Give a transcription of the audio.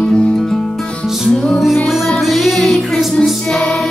Soon it will be Christmas Day.